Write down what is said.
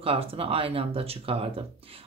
Kartını aynı anda çıkardı.